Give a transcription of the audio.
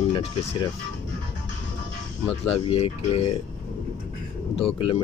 Minute की सिर्फ, मतलब ये कि 2 किलोमीटर।